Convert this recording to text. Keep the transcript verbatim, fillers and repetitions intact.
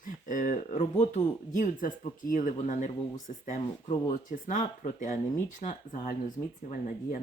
Е, Роботу діють заспокійливо на нервову систему, кровоочисна, протианемічна, загальнозміцнювальна дія.